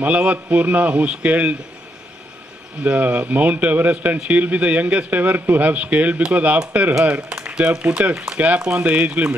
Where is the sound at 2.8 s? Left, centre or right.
Right.